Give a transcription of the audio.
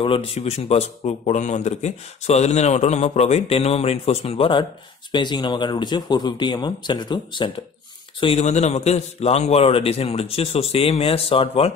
எவ்வளோ distribution parse போடணும்னு வந்திருக்கு. ஸோ அதுலேருந்து என்ன பண்ணுறோம், நம்ம provide 10 mm reinforcement bar at spacing நம்ம கண்டுபிடிச்சி 450 mm center to center. So இது வந்து நமக்கு லாங் வாலோட டிசைன் முடிஞ்சு. So same as short wall.